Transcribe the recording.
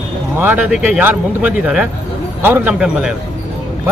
ಮಾಡೋದಕ್ಕೆ ಯಾರು ಮುಂದೆ ಬಂದಿದ್ದಾರೆ ಅವ್ರಿಗೆ ನಮ್ಮ ಬೆಂಬಲ ಇದೆ.